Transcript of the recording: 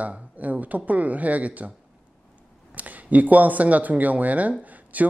토플 해야겠죠. 이과 학생 같은 경우에는.